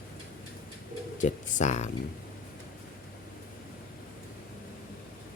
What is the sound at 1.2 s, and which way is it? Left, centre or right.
Speech, left.